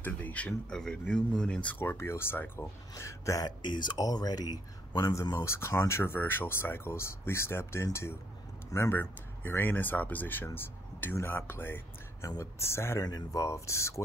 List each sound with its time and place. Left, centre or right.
0.0 s speech: centre
1.8 s speech: left
2.9 s speech: left
3.4 s speech: left
5.4 s speech: left
13.0 s speech: left